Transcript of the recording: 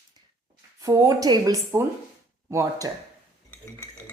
4 tablespoon water.